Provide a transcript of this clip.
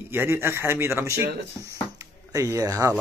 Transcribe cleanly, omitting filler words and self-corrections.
يعني الأخ حميد راه ماشي اييه.